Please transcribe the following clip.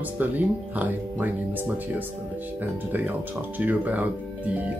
Berlin. Hi, my name is Matthias Röhrich, and today I'll talk to you about the